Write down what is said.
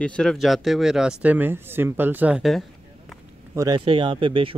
ये सिर्फ जाते हुए रास्ते में सिंपल सा है और ऐसे यहाँ पे।